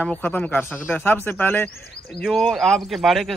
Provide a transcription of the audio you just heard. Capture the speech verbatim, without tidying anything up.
वो ख़त्म कर सकते हैं। सबसे पहले जो आपके बाड़े के।